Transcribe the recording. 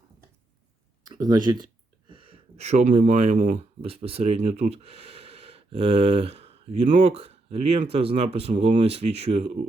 Значить, що ми маємо безпосередньо тут? Вінок, лента з написом "Головне слідче".